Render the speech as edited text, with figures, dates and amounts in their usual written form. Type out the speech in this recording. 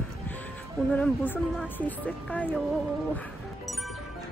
오늘은 무슨 맛이 있을까요?